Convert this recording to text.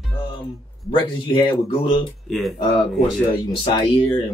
Records that you had with Gouda. Yeah. Of course, you and Sire and.